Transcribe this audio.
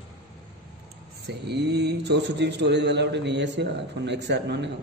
ସେଇ 64 GB storage ବାଲା ଗୋଟେ ନେଇ ଆସିବା, ଆଇଫୋନ୍ XR ନହେଲେ ଆଉ।